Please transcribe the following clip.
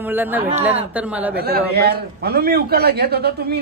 मुलांना भेटल्यानंतर मला भेटेल वापस. म्हणून मी उकाला घेत होतो तुम्ही.